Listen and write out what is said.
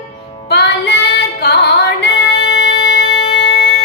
பலர் காண.